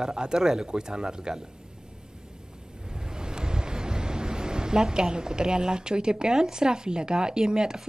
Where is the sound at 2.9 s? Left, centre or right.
Centre.